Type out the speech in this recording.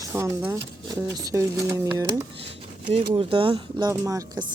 Şu anda söyleyemiyorum. Ve burada Love markası.